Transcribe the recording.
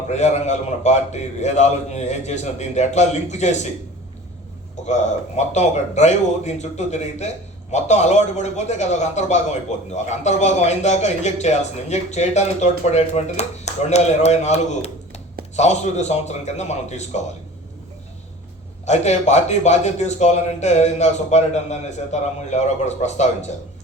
ప్రజారంగాలు మన పార్టీ ఏది ఆలోచన ఏం చేసినా దీన్ని ఎట్లా లింక్ చేసి ఒక మొత్తం ఒక డ్రైవ్ దీని చుట్టూ తిరిగితే మొత్తం అలవాటు పడిపోతే అది ఒక అంతర్భాగం అయిపోతుంది. ఒక అంతర్భాగం అయిన దాకా ఇంజెక్ట్ చేయాల్సింది. ఇంజెక్ట్ చేయడానికి తోడ్పడేటువంటిది 2024 సాంస్కృతిక సంవత్సరం కింద మనం తీసుకోవాలి. అయితే పార్టీ బాధ్యత తీసుకోవాలని అంటే ఇందాక సుబ్బారెడ్డి అందాన్ని సీతారాములు ఎవరో కూడా ప్రస్తావించారు.